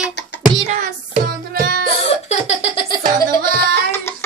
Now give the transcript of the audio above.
Biraz sonra sonu var.